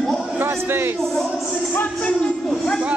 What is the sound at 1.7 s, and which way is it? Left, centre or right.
Speech, left.